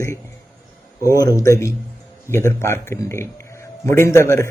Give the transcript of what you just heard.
ஓர் உதவி எதிர்பார்க்கின்றேன். முடிந்தவர்கள்.